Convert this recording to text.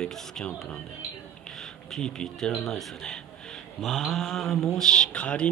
キャンプなんで、ピーピー言ってらんないですよね。まあ、もし仮